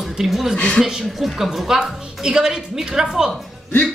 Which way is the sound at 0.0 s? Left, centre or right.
Centre.